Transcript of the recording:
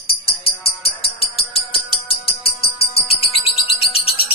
(no speech)